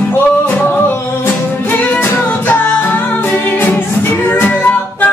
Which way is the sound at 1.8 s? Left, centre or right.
Left.